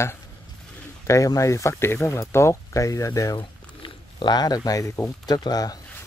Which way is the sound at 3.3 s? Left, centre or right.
Left.